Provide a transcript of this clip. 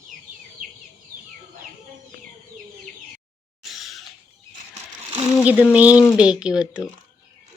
ನಮಗಿದು main ಬೇಕಿವತ್ತು.